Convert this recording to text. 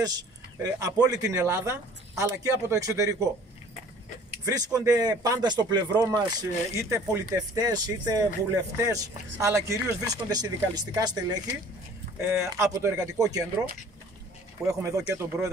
Από όλη την Ελλάδα, αλλά και από το εξωτερικό. Βρίσκονται πάντα στο πλευρό μας είτε πολιτευτές είτε βουλευτές, αλλά κυρίως βρίσκονται συνδικαλιστικά στελέχη από το Εργατικό Κέντρο, που έχουμε εδώ και τον πρόεδρο.